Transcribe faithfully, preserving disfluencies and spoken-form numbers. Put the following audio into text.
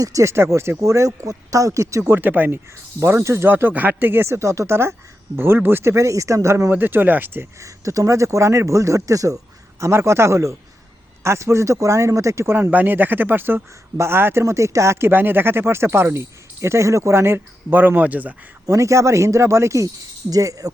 চেষ্টা করছে, করেও কোথাও কিচ্ছু করতে পারেনি, বরঞ্চ যত ঘাঁটতে গিয়েছে তত তারা ভুল বুঝতে পেরে ইসলাম ধর্মের মধ্যে চলে আসছে। তো তোমরা যে কোরআনের ভুল ধরতেছো, আমার কথা হলো আজ পর্যন্ত কোরআনের মতো একটি কোরআন বানিয়ে দেখাতে পারছো বা আয়াতের মতো একটি আয়াতকে বানিয়ে দেখাতে পারছো? পারোনি। এটাই হলো কোরআনের বড় মর্যাদা। অনেকে আবার হিন্দুরা বলে কি যে।